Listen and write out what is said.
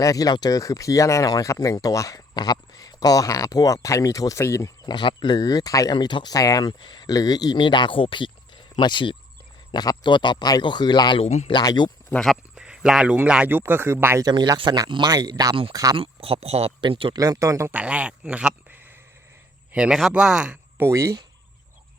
แรกที่เราเจอคือเพลี้ยแน่นอนครับ1ตัวนะครับ ก็หาพวกไพมีโทซีนนะครับ หรือไทอะมิท็อกแซม หรืออิมิดาโคพิกมาฉีด นะครับ ตัวต่อไปก็คือลาหลุมลายุบนะครับ ลาหลุมลายุบก็คือใบจะมีลักษณะไหม้ดำค้ำขอบขอบเป็นจุดเริ่มต้นตั้งแต่แรกนะครับ เห็นไหมครับว่าปุ๋ย